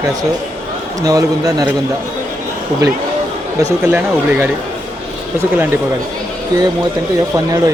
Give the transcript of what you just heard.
Cross, Navalgund, Nargund, Hubli, Basava ಕಲ್ಯಾಣ, ಹುಬ್ಳಿ ಗಾಡಿ, ಬಸವ ಕಲ್ಯಾಣ depot ಗಾಡಿ, KA 38 F 12.